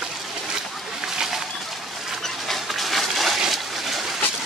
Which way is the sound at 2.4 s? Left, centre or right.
Centre.